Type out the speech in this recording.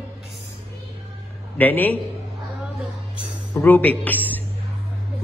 Denny? Rubik's.